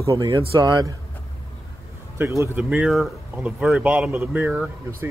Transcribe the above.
Look on the inside. Take a look at the mirror. On the very bottom of the mirror, you'll see